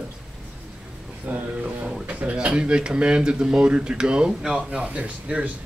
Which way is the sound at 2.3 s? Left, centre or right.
Right.